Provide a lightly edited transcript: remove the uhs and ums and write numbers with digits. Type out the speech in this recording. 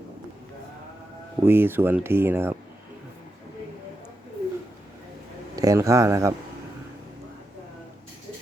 V ส่วน T นะครับ แทนค่านะครับ